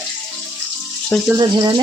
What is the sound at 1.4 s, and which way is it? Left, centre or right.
Speech, centre.